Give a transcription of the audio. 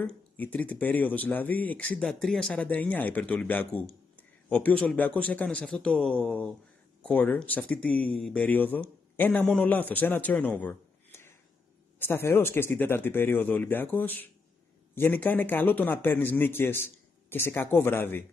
Η τρίτη περίοδος δηλαδή, 63-49 υπέρ του Ολυμπιακού. Ο οποίος Ολυμπιακός έκανε σε αυτό το quarter, σε αυτή την περίοδο, ένα μόνο λάθος, ένα turnover. Σταθερός και στην τέταρτη περίοδο Ολυμπιακός. Γενικά είναι καλό το να παίρνεις νίκες και σε κακό βράδυ.